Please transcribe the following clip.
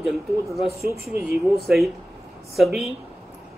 जंतुओं तथा सूक्ष्म जीवों सहित सभी।